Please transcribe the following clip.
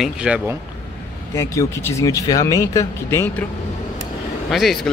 Que já é bom. Tem aqui o kitzinho de ferramenta aqui dentro. Mas é isso, galera.